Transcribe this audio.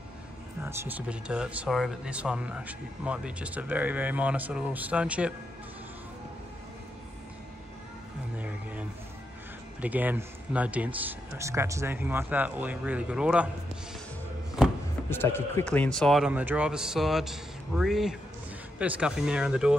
That's just a bit of dirt, sorry, but this one actually might be just a very, very minor sort of little stone chip. And there again. But again, no dents, no scratches, anything like that, all in really good order. Just take you quickly inside on the driver's side rear. Bit of scuffing there on the door.